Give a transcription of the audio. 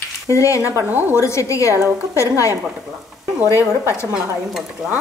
இதில் என்ன பண்ணுவோம், ஒரு சிட்டிகை அளவுக்கு பெருங்காயம் போட்டுக்கலாம். ஒரே ஒரு பச்சை மிளகாயும் போட்டுக்கலாம்.